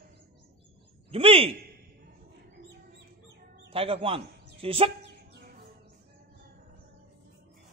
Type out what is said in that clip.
Jumi. Tiger Kwan. Si sek.